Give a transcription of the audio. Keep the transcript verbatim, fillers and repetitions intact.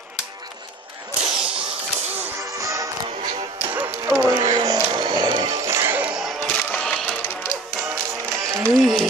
Oh yeah.